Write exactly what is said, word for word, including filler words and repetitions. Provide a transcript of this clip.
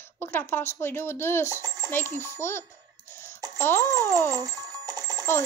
What could I possibly do with this? Make you flip? Oh. Oh,